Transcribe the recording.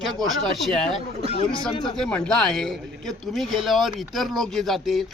मुख्य गोष्ट अशी आहे, पोलिसांचं जे म्हणणं आहे की तुम्ही गेल्यावर इतर लोक जे जातील.